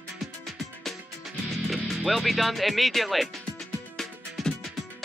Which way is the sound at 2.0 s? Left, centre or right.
Centre.